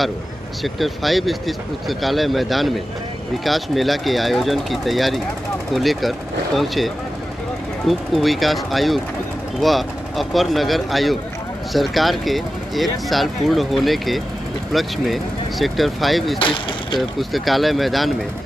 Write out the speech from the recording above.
Sector 5 स्थित पुस्तकालय मैदान में विकास मेला के आयोजन की तैयारी को लेकर पहुंचे उप विकास आयुक्त व अपर नगर आयुक्त। सरकार के एक साल पूर्ण होने के उपलक्ष्य में सेक्टर 5 स्थित पुस्तकालय मैदान में।